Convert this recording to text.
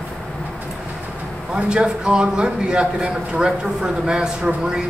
I'm Jeff Coughlin, the Academic Director for the Master of Marine